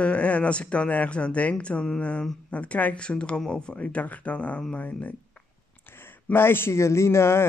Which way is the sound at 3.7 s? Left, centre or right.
Left.